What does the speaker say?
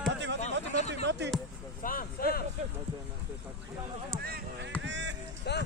Mati. Sám.